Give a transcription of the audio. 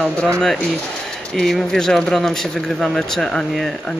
Obronę i mówię, że obroną się wygrywa mecze, a nie